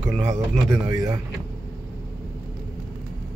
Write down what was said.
Con los adornos de Navidad.